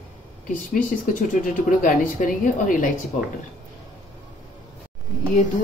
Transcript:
किशमिश, इसको छोटे छोटे टुकड़े गार्निश करेंगे, और इलायची पाउडर। ये दूध।